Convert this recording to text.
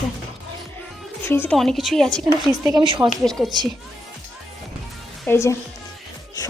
ফ্রিজে তো অনেক কিছুই আছে, কিন্তু ফ্রিজ থেকে আমি সস বের করছি। এই যে।